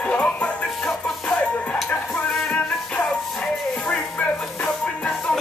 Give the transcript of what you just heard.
I'm about to cup a tiger and put it in the couch. Free belly cupping this.